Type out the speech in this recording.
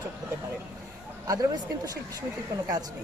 হতে পারে। আদারওয়াইজ কিন্তু শিল্পী সমিতির কোনো কাজ নেই।